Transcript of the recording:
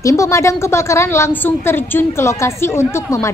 Tim pemadam kebakaran langsung terjun ke lokasi untuk memadamkan.